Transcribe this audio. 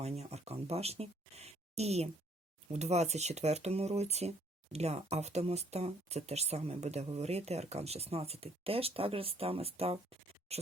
Аркан башні. І у 24-му році для автомоста це те ж саме буде говорити, аркан 16 теж так же саме став.